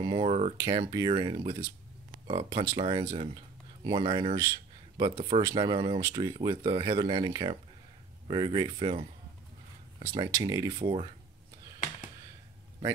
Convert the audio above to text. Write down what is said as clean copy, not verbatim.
More campier and with his punchlines and one-liners. But the first Nightmare on Elm Street with Heather Langenkamp, very great film. That's 1984.